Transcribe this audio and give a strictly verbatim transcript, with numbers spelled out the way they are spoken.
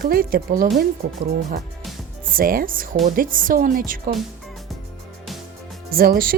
Клейте половинку круга. Це сходить сонечко. Залиши.